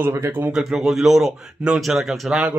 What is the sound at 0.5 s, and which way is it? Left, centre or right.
A man's voice, centre.